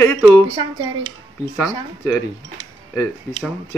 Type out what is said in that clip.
Itu. Pisang jari. Pisang jari. Pisang.